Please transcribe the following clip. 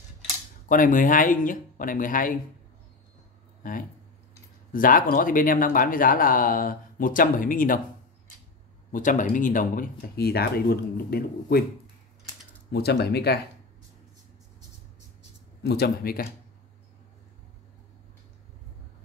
Con này 12 inch nhé, con này 12 inch. Đấy. Giá của nó thì bên em đang bán với giá là 170.000 đồng. 170.000 đồng các bác nhé. Đây, ghi giá vào đây luôn, đến lúc quên. 170k. 170k.